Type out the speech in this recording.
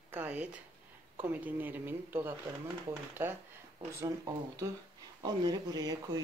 Gayet komodinlerimin, dolaplarımın boyu da uzun oldu. Onları buraya koyuyorum.